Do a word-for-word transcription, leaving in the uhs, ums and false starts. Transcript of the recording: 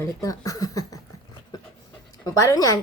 Balik nga. O, paano niyan?